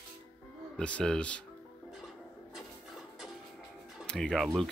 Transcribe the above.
This is. You got Luke.